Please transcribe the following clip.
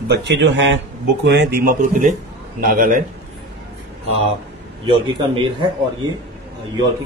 बच्चे जो हैं बुक हुए हैं दीमापुर के लिए, नागालैंड। यॉर्की का मेल है और ये यॉर्की।